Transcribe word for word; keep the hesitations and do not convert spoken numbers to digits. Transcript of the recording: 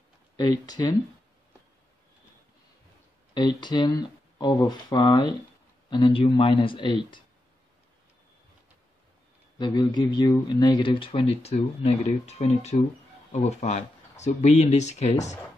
eighteen, eighteen over five, and then you minus eight. That will give you a negative twenty-two, negative twenty-two over five. So B in this case.